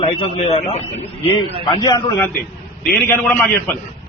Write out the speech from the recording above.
Licence లేదట, ఏ పని చేయంటుడు అంతే. దేనికని కూడా మాకు చెప్పాలి.